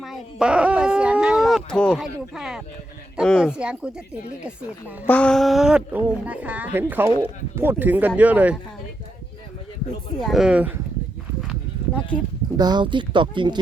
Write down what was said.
ไม่ ป๊าด เปิดเสียงให้หรอก โธ่ ให้ดูภาพ ถ้าเปิดเสียงคุณจะติดลิขสิทธิ์นะ ปาดโอ้ นี่นะคะ เห็นเขาพูดถึงกันเยอะเลย ปิดเสียง เออ แล้วคลิป ดาว TikTok จริงๆ